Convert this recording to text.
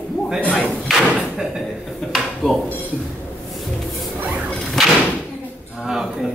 Go. Ah, okay.